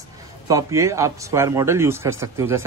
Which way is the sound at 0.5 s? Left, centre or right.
Centre.